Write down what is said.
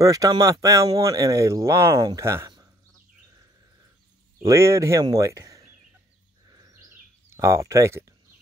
First time I found one in a long time. Lead hemweight. I'll take it.